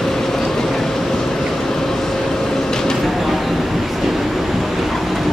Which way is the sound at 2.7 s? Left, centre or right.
Centre.